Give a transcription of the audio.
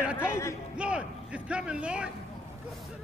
I told you, Lord, it's coming, Lord.